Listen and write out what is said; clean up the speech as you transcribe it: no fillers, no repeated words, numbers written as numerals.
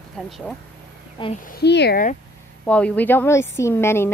Potential. And here, while we don't really see many